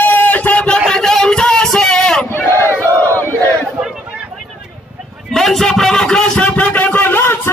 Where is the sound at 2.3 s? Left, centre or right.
Left.